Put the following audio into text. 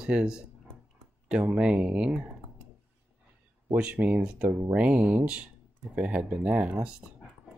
His domain, which means the range, if it had been asked.